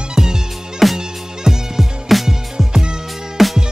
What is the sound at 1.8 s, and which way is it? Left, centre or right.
Music, centre.